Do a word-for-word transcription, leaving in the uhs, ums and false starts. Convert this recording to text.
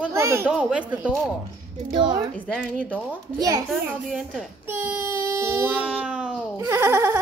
What about the door? Where's the door? The door? Is there any door to Yes. enter? How do you enter? Wow.